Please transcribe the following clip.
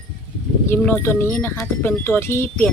ยิมโนตัวนี้นะคะจะเป็นตัวที่เปลี่ยน